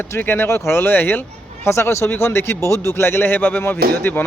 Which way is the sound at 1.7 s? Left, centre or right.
Left.